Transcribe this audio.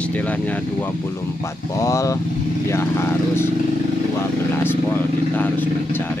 Istilahnya 24 volt ya harus 12 volt. Kita harus mencari.